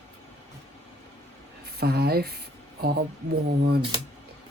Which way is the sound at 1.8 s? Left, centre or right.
Right.